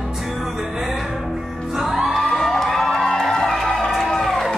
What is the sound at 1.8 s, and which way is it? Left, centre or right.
Music, centre.